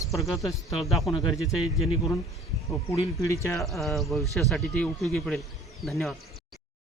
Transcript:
प्रगत स्थळ दाखवणं गरजेचं आहे, जेणेकरून पुढील पिढीच्या भविष्यासाठी ते उपयोगी पडेल. धन्यवाद.